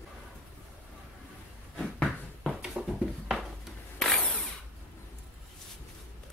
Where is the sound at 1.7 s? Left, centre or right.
Centre.